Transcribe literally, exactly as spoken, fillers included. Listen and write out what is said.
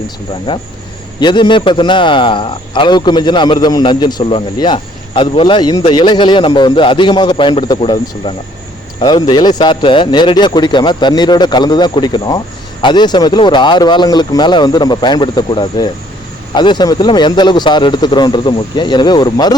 சொல்கிறாங்க. எதுவுமே பார்த்தீங்கன்னா அளவுக்கு மிஞ்சினா அமிர்தமும் நஞ்சுன்னு சொல்லுவாங்க இல்லையா? அதுபோல் இந்த இலைகளையும் நம்ம வந்து அதிகமாக பயன்படுத்தக்கூடாதுன்னு சொல்கிறாங்க. அதாவது இந்த இலை சாற்றை நேரடியாக குடிக்காமல் தண்ணீரோட கலந்து தான் குடிக்கணும். அதே சமயத்தில் ஒரு ஆறு வாரங்களுக்கு மேலே வந்து நம்ம பயன்படுத்தக்கூடாது. அதே சமயத்தில் நம்ம எந்த அளவுக்கு சாறு எடுத்துக்கிறோன்றது முக்கியம். எனவே ஒரு மரு